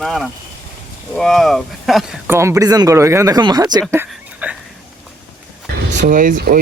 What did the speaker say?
না না, wow. Competition করো। এখানে দেখো মাছ একটা। সো গাইজ, ওই।